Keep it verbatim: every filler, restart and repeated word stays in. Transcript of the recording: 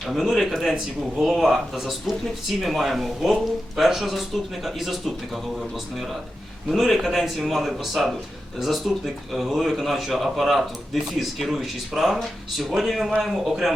В минулій каденції був голова та заступник, в цій ми маємо голову, першого заступника і заступника голови обласної ради. В минулій каденції ми мали посаду заступник е, голови виконавчого апарату, дефіс, керуючий справами. Сьогодні ми маємо окремо.